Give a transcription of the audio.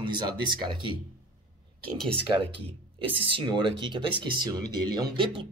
Desse cara aqui? Quem que é esse cara aqui? Esse senhor aqui, que eu até esqueci o nome dele, é um deputado.